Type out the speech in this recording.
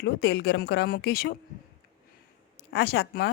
તેલ ગરમ કરવા મૂકીશું. આ શાકમાં.